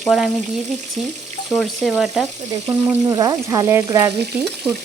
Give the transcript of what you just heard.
পর আমি দিয়ে দিচ্ছি সর্ষে বাটা। তো দেখুন বন্ধুরা, ঝালের গ্রেভিটি।